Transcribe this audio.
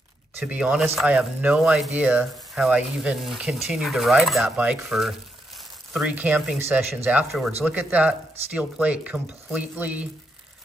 To be honest, I have no idea how I even continued to ride that bike for 3 camping sessions afterwards. Look at that steel plate completely